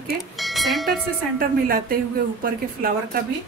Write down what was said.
के सेंटर से सेंटर मिलाते हुए ऊपर के फ्लावर का भी।